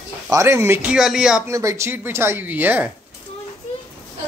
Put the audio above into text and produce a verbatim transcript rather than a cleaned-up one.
अरे मिक्की वाली आपने बेडशीट बिछाई हुई है। कौन सी?